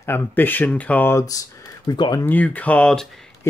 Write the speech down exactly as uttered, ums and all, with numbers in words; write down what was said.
Ambition cards. We've got a new card.